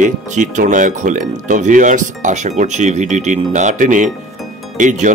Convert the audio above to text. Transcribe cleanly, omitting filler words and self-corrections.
চিত্রনায়ক হলেন। তো ভিউয়ার্স, আশা করছি ভিডিওটি না টেনে এই।